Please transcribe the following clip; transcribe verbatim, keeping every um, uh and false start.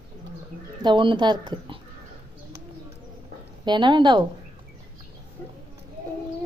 இந்த ஒன்று தான் இருக்குது. வேணா வேண்டாவோ?